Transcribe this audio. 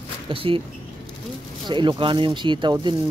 Kasi sa Ilocano yung sitaw din.